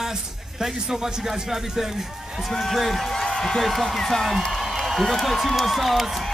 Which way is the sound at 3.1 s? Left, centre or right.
Centre.